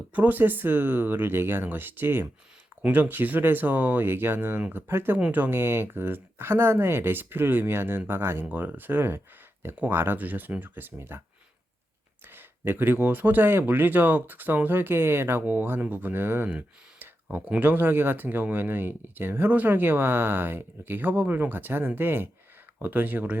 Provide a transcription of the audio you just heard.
프로세스를 얘기하는 것이지 공정 기술에서 얘기하는 그 8대 공정의 그 하나하나의 레시피를 의미하는 바가 아닌 것을 네, 꼭 알아두셨으면 좋겠습니다. 네, 그리고 소자의 물리적 특성 설계라고 하는 부분은 공정 설계 같은 경우에는 이제 회로 설계와 이렇게 협업을 좀 같이 하는데 어떤 식으로